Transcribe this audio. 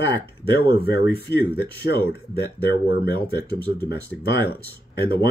Fact, there were very few that showed that there were male victims of domestic violence. And the